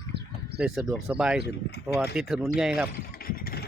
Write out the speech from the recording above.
ได้สะดวกสบายขึ้น เพราะว่าติดถนนใหญ่ครับ